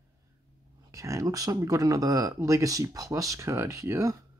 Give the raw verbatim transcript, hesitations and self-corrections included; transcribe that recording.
Okay, looks like we've got another Legacy Plus card here.